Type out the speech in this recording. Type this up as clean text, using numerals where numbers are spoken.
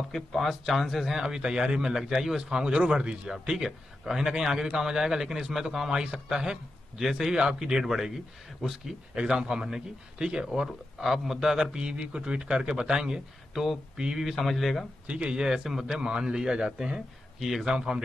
आपके पास चांसेस हैं, अभी तैयारी में लग जाइए और इस फॉर्म को जरूर भर दीजिए आप, ठीक है। कहीं ना कहीं आगे भी काम आ जाएगा, लेकिन इसमें तो काम आ ही सकता है जैसे ही आपकी डेट बढ़ेगी उसकी एग्जाम फॉर्म भरने की, ठीक है। और आप मुद्दा अगर पीईबी को ट्वीट करके बताएंगे तो पीईबी भी समझ लेगा, ठीक है। ये ऐसे मुद्दे मान लिया जाते हैं कि एग्जाम फॉर्म।